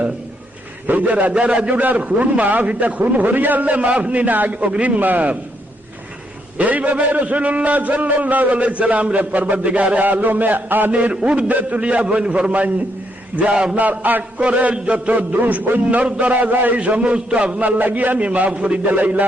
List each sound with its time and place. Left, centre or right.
0.9 s a man's voice: right
1.7 s a man's voice: right
4.9 s a man's voice: right
6.6 s a man's voice: right
10.9 s a man's voice: right
13.5 s a man's voice: centre
13.7 s a man's voice: right
15.8 s a man's voice: right